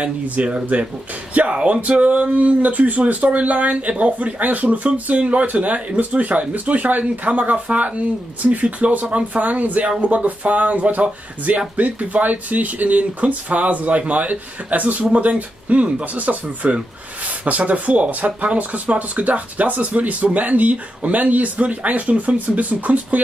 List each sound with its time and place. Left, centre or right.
0.0 s speech: right